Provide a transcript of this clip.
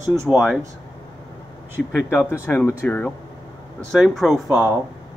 Wives. She picked out this henna material, the same profile.